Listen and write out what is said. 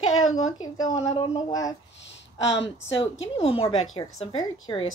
Okay, I'm going to keep going. I don't know why. So give me one more back here because I'm very curious.